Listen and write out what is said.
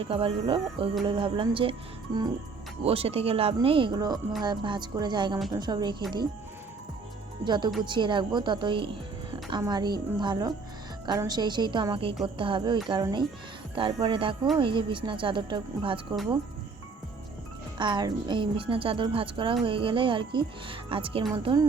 কাভারগুলো, ওইগুলো ভাবলাম যে বসে থেকে লাভ নেই, এগুলো ভাঁজ করে জায়গা মতন সব রেখে দিই। যত গুছিয়ে রাখবো ততই আমারই ভালো, কারণ সেই সেই তো আমাকেই করতে হবে, ওই কারণেই। তারপরে দেখো এই যে বিছনা চাদরটা ভাঁজ করব। আর এই বিছনা চাদর ভাঁজ করা হয়ে গেলে আর কি আজকের মতন।